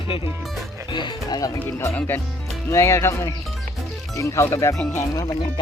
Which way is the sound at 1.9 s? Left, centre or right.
Left.